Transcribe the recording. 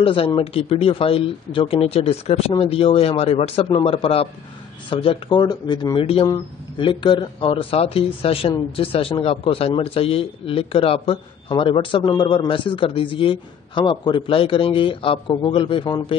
Assignment की PDF file जो कि नीचे डिस्क्रिप्शन में दिए हुए हमारे व्हाट्सएप नंबर पर आप subject code with medium लिखकर और साथ ही सेशन, जिस सेशन का आपको असाइनमेंट चाहिए लिखकर आप हमारे व्हाट्सएप नंबर पर मैसेज कर दीजिए, हम आपको रिप्लाई करेंगे। आपको गूगल पे, फ़ोन पे।